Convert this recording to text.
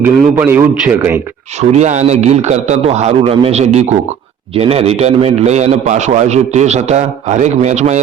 ગિલનું પણ એવું જ છે કંઈક. સૂર્યા અને ગિલ કરતાં તો સારું રમે છે ડીકોક, જેને રિટાયરમેન્ટ લઈ અને પાછો આવ્યો છે, તે છતાં હરેક મેચમાં.